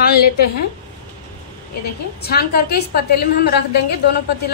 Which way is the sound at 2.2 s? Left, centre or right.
Left.